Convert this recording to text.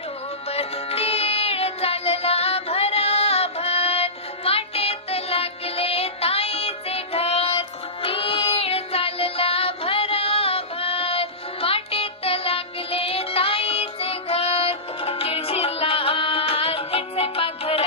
बरोबर. तीळ चालला भराभर, वाटेत लागले ताईचे घर. तीळ चालला भराभर, वाटेत लागले ताईचे घर. तीळ शिरला आत थेट स्वयंपाकघरात.